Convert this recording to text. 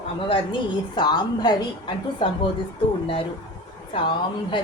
అమ్మవారిని శాంభవి అంటూ సంబోధిస్తూ ఉన్నారు. శాంభవి.